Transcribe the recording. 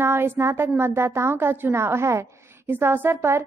स्नातक मतदाताओं का चुनाव है। इस अवसर पर।